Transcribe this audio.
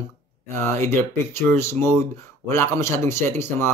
Either pictures mode, wala ka masyadong settings na.